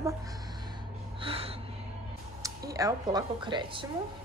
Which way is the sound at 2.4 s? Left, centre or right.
Centre.